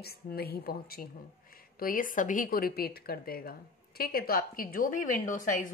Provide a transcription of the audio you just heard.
नहीं पहुंची हूँ, तो ये सभी को रिपीट कर देगा। ठीक है, तो आपकी जो भी विंडो साइज।